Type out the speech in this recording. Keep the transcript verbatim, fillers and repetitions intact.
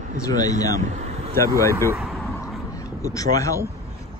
These are a um, W A built little tri-hull.